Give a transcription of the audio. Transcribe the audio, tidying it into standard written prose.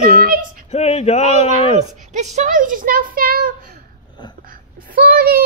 Guys! Hey guys! Hey guys! The shark just now fell falling.